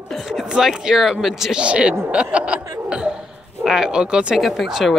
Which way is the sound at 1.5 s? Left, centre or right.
Centre.